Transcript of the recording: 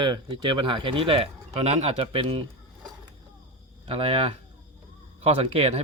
จะเจอปัญหาแค่นี้แหละ เพราะนั้นอาจจะเป็น อะไรอะ ข้อสังเกตให้